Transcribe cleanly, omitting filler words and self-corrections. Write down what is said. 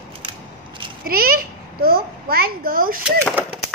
3, 2, 1, go shoot!